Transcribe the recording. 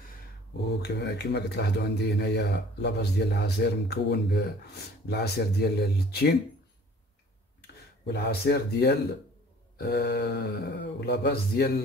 وكما كتلاحظوا عندي هنايا la base ديال العصير مكون بالعصير ديال التين والعصير ديال و la base ديال.